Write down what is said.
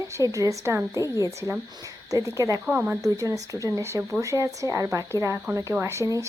সেই ড্রেসটা আনতেই গিয়েছিলাম। তো এদিকে দেখো আমার দুইজন স্টুডেন্ট এসে বসে আছে, আর বাকিরা এখনও কেউ আসেনি।